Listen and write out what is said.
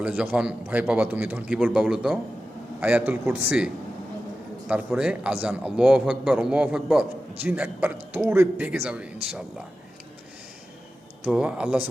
যখন ভয় পাবা তুমি তখন কি বলবা বলো তো? আয়াতুল কুরসি, তারপরে আজান, আল্লাহু আকবার আল্লাহু আকবার, জিন একবার দৌড়ে ভেগে যাবে ইনশাআল্লাহ। তো আল্লাহ।